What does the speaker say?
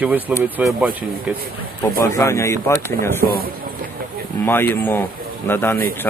Висловити своє бачення якесь. Побажання і бачення, що маємо на даний час.